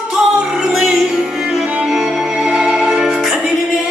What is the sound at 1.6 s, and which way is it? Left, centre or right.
Music, right.